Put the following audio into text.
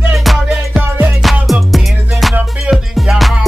There you go, there you go, there you go. The pen is in the building, y'all.